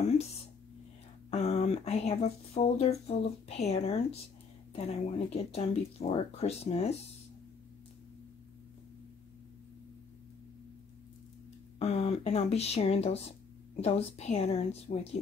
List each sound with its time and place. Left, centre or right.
1.3 s speech: left
11.8 s speech: left